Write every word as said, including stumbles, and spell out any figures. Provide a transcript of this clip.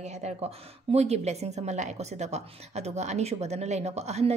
ꯍꯥꯏꯇꯥꯔꯦꯀꯣ, ꯃꯣꯏꯒꯤ ꯕ꯭ꯂꯦꯁꯤꯡꯁ ꯑꯃ ꯂꯥꯛꯑꯦꯀꯣ ꯁꯤꯗꯀꯣ। ꯑꯗꯨꯒ ꯑꯅꯤꯁꯨꯕꯗꯅ ꯂꯩꯅꯀꯣ ꯑꯍꯟ।